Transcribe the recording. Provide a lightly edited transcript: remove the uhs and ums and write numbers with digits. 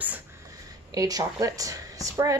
A chocolate spread.